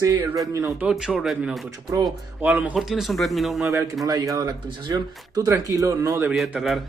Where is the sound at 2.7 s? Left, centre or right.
Centre.